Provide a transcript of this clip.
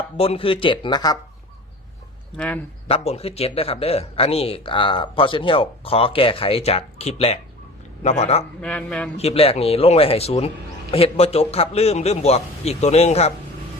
บนคือ7นะครับ แมน ดับบนคือ7นะครับเด้ออันนี้พอเซนเฮียวขอแก้ไขจากคลิปแรกเนาะพอเนาะ แมนแมน คลิปแรกนี่ลงไว้ให้0เฮ็ดบ่จบครับลืมบวกอีกตัวหนึงครับ